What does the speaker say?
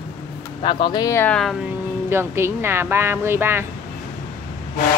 Và có cái đường kính là 33.